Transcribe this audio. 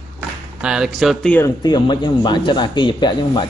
តែខ្ជិលទានឹងទាមិនហ្នឹងពិបាកចិត្តអាគីពាក់ហ្នឹងពិបាក។